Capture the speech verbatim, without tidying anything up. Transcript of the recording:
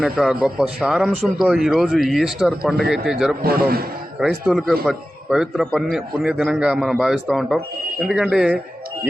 యొక్క గొప్ప సారాంశంతో ఈరోజు ఈస్టర్ పండుగ అయితే జరుపుకోవడం క్రైస్తవులకు ప- పవిత్ర పుణ్య పుణ్యదినంగా మనం భావిస్తూ ఉంటాం. ఎందుకంటే.